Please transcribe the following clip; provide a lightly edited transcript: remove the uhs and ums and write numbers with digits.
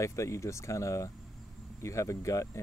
Life that you just kind of, you have a gut.